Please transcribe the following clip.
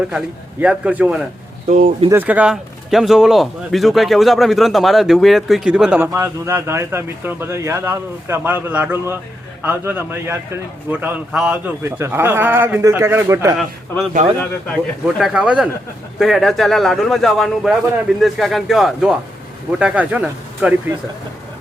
ખાલી યાદ કરજો મને. તો બિંદેશ કાકા, કેમ છો? બોલો, બીજું કંઈ કેવું છે આપણા મિત્રોને? તમારા દેવભાઈએ કોઈ કીધું પણ તમારે? અમારા જૂના જાણીતા મિત્રો બધા યાદ આવે કે અમારા લાડોલમાં આવજો ને, અમે યાદ કરી ગોટા ખાવા આવજો સ્પેશિયલ. હા, બિંદેશ કાકાના ગોટા. અમે તો ભૂલી ના કરતા. ગોટા ખાવા છે ને તો હેડા ચાલ્યા લાડોલમાં જવાનું, બરાબર? અને બિંદેશ કાકાને ત્યાં જો ગોટા ખાશો ને, કઢી ફ્રી છે.